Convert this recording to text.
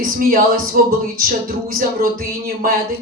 Сміялась в обличчя друзям, родині, медикам.